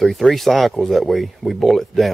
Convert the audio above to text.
Through three cycles that we boil it down.